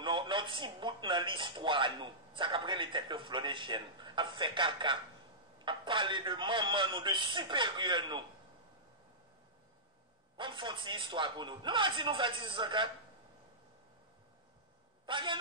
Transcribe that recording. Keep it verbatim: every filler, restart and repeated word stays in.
Nan ti bout nan listwa nou, sa k ap rele tèt yo Flonation, ap fè kaka, ap pale de manman nou, de siperyè nou. Bon, m fon ti istwa pou nou. Nou pa di nou fè mil uit san kat? Pa gen.